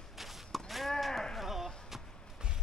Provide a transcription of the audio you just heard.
No.